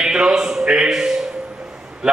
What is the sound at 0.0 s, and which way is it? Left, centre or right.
A man's voice, centre.